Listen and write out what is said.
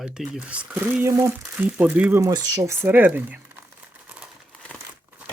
Давайте їх вскриємо і подивимось, що всередині.